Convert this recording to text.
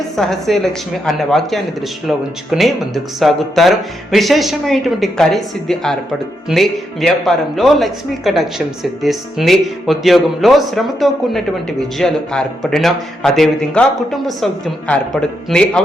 సహసే లక్ష్మి అన్న వాక్యాన్ని దృష్టిలో ఉంచుకుని ముందుకు సాగుతారు. విశేషమైనటువంటి కార్యసిద్ధి ఏర్పడుతుంది. వ్యాపారంలో లక్ష్మీ కటాక్షం సిద్ధిస్తుంది. ఉద్యోగంలో శ్రమతో కూడినటువంటి విజయాలు ఏర్పడిన అదేవిధంగా కుటుంబ సౌఖ్యం ఏర్పడుతుంది.